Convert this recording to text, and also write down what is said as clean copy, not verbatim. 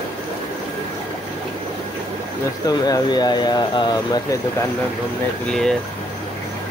दोस्तों मैं अभी आया मछली दुकान में घूमने के लिए।